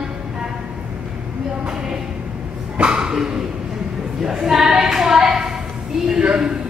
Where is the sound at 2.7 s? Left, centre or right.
Right.